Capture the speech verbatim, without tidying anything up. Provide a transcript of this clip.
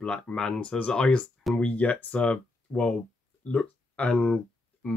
Black Manta's eyes. And we get, uh, well, look, and.